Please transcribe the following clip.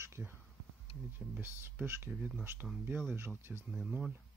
Видите, без вспышки видно, что он белый, желтизны 0.